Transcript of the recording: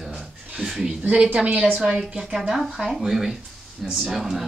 Plus fluide. Vous allez terminer la soirée avec Pierre Cardin après? Oui, bien sûr. On a